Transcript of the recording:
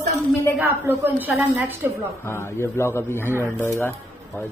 सब मिलेगा आप लोग को इंशाल्लाह नेक्स्ट ब्लॉग। हाँ, ये ब्लॉग अभी यहीं एंड होएगा। और।